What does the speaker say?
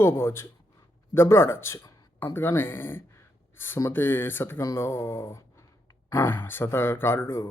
పోవచ్చు, దెబ్బలాడచ్చు. అందుకని సుమతి శతకంలో శతకారుడు.